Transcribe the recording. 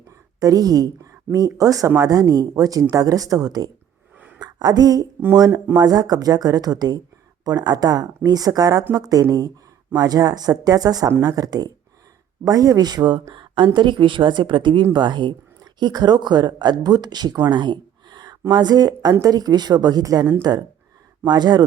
तरीही मी असमाधानी व चिंताग्रस्त होते. आधी मन माझा कब्जा करत होते, पण आता मी सकारात्मकतेने माझ्या सत्याचा सामना करते. बाह्य विश्व आंतरिक विश्वाचे प्रतिबिंब आहे, ही खरोखर अद्भुत शिकवण आहे. माझे आंतरिक विश्व बघितल्यानंतर माझ्या.